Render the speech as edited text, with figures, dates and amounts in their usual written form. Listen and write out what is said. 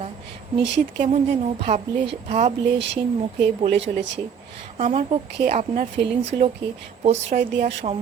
নিশীথ কেমন যেন ভাবলেশহীন মুখে বলে চলেছে, আমার পক্ষে আপনার ফিলিংসগুলোকে প্রশ্রয় দেওয়া।